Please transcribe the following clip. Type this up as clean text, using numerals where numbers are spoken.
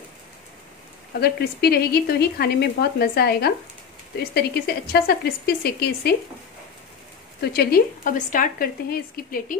अगर क्रिस्पी रहेगी तो ही खाने में बहुत मज़ा आएगा। तो इस तरीके से अच्छा सा क्रिस्पी सेके इसे। तो चलिए अब स्टार्ट करते हैं इसकी प्लेटिंग।